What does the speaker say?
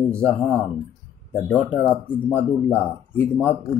Jahan, the daughter of Idmad.